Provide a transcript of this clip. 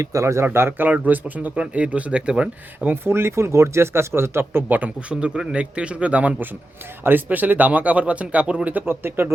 Colour, যারা dark colour dress পছন্দ করেন এই ড্রেসটা দেখতে পারেন। এবং fully full gorgeous কাজ করা আছে, top top bottom খুব সুন্দর করে নেক থেকে শুরু করে দামান পোষণ। আর স্পেশালি দামা কাভার পাচ্ছেন কাপড় বিডিতে প্রত্যেকটা।